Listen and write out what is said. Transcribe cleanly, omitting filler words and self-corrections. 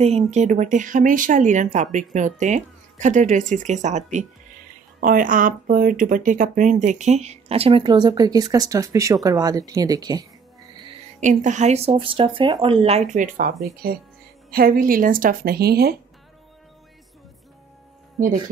इनके दुपट्टे हमेशा लीलन फैब्रिक में होते हैं, खद्दर ड्रेसेस के साथ भी। और आप दुपट्टे का प्रिंट देखें। अच्छा, मैं क्लोज़अप करके इसका स्टफ़ भी शो करवा देती हूँ। देखें, इंतहाई सॉफ्ट स्टफ़ है और light weight fabric है, heavy linen stuff नहीं है। ये देखिए।